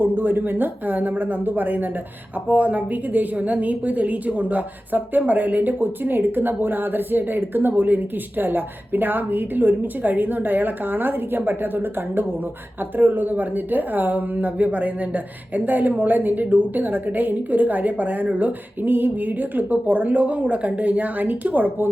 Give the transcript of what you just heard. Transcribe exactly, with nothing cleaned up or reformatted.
കൊണ്ടുവരുമെന്ന് നമ്മുടെ നന്ദു പറയുന്നുണ്ട്. അപ്പോൾ നവ്യക്ക് ദേഷ്യം വന്നാൽ നീ പോയി തെളിയിച്ച് കൊണ്ടുപോവാ. സത്യം പറയല്ലേ, എന്റെ കൊച്ചിനെ എടുക്കുന്ന പോലെ ആദർശമായിട്ട് എടുക്കുന്ന പോലെ എനിക്ക് ഇഷ്ടമല്ല. പിന്നെ ആ വീട്ടിൽ ഒരുമിച്ച് കഴിയുന്നതുകൊണ്ട് അയാളെ കാണാതിരിക്കാൻ പറ്റാത്തതുകൊണ്ട് കണ്ടുപോണു, അത്രേ ഉള്ളൂ എന്ന് പറഞ്ഞിട്ട് നവ്യ പറയുന്നുണ്ട്. എന്തായാലും മോളെ നിന്റെ ഡ്യൂട്ടി നടക്കട്ടെ, എനിക്കൊരു കാര്യം പറയാനുള്ളൂ. ഇനി ഈ വീഡിയോ ക്ലിപ്പ് പുറം ലോകം കൂടെ കണ്ടു കഴിഞ്ഞാൽ എനിക്ക് കുഴപ്പമൊന്നും.